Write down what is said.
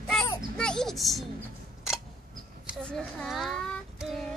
那一起。是和。